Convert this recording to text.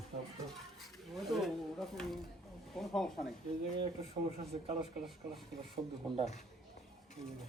কোনো সমস্যা নেই। এই জায়গায় একটা সমস্যা আছে, কালাস কালাস কালাস কালাস শব্দ। কোনটা? এই জায়গায়।